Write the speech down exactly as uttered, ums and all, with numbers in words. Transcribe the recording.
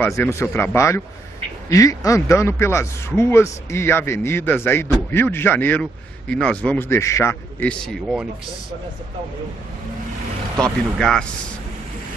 Fazendo o seu trabalho e andando pelas ruas e avenidas aí do Rio de Janeiro. E nós vamos deixar esse Onix top no gás.